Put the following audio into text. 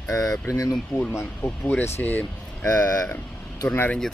Prendendo un pullman oppure se tornare indietro.